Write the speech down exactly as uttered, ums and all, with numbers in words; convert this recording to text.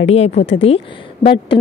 Ready అయిపోతుంది. But.